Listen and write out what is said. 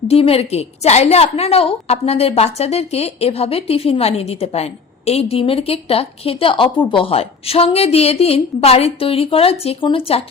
ডিমের কেক। চাইলে আপনারাও আপনাদের বাচ্চাদেরকে এভাবে টিফিন বানিয়ে দিতে পারেন। এই ডিমের কেকটা খেতে অপূর্ব হয়। সঙ্গে দিয়ে দিন বাড়ির তৈরি করা যে কোনো চাটনি।